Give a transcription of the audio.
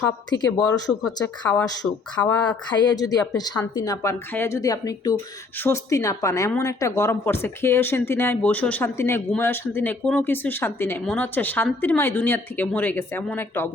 সব থেকে বড় সুখ হচ্ছে খাওয়ার সুখ। খাইয়ে যদি আপনি শান্তি না পান, খাইয়ে যদি আপনি একটু স্বস্তি না পান, এমন একটা গরম পড়ছে, খেয়েও শান্তি নেই, বসেও শান্তি নেই, ঘুমায়ও শান্তি নেই, কোনো কিছু শান্তি নেই, মনে হচ্ছে শান্তির মাই দুনিয়ার থেকে মরে গেছে, এমন একটা অবস্থা।